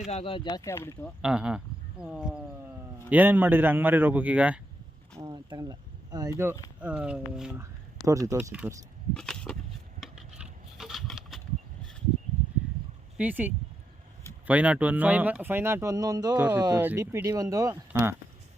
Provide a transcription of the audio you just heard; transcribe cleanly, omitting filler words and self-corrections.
ಆಗ ಜಾಸ್ತಿ ಆಗ್ಬಿಟ್ಟಿತ್ತು. ಹಾಂ ಹಾಂ ಏನೇನು ಮಾಡಿದ್ರಿ ಅಂಗಮಾರಿ ರೋಗಕ್ಕೀಗ? ತಗೊಂಡ ಇದು. ತೋರಿಸಿ, ತೋರಿಸಿ, ತೋರಿಸಿ. PC. 501. 501 ಒಂದು. ತೋರ್ಸಿ, ತೋರ್ಸಿ. DPD ಒಂದು. ಹಾಂ.